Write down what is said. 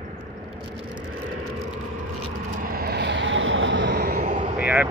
But yeah, I